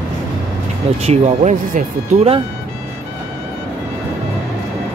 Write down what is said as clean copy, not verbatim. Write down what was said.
Los chihuahuenses en Futura.